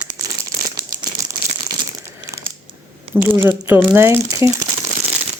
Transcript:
Дуже тоненькі.